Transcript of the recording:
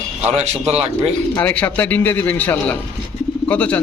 আরো এক সপ্তাহ লাগবে। আর এক সপ্তাহে ডিম দিয়ে দিবে ইনশাল্লাহ। কত চান?